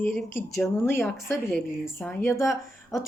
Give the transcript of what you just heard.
Diyelim ki canını yaksa bile bir insan ya da